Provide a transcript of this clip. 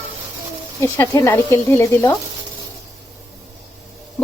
এর সাথে নারকেল ঢেলে দিল।